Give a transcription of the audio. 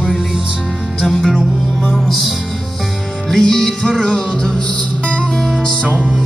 Sorgligt den blommans liv föröddes som.